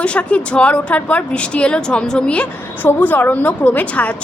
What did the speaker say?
বৈশাখীর ঝড় ওঠার পর বৃষ্টি এলো ঝমঝমিয়ে, সবুজ অরণ্য ক্রমে ছায়াচ্ছন্ন।